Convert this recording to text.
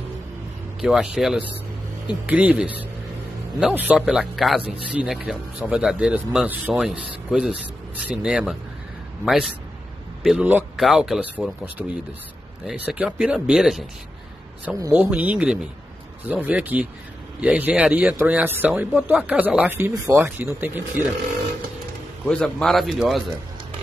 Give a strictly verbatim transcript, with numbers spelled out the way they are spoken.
Que eu achei elas incríveis. Não só pela casa em si, né, que são verdadeiras mansões, coisas de cinema, mas pelo local que elas foram construídas. Né? Isso aqui é uma pirambeira, gente. Isso é um morro íngreme. Vocês vão ver aqui. E a engenharia entrou em ação e botou a casa lá firme e forte. E não tem quem tira. Coisa maravilhosa.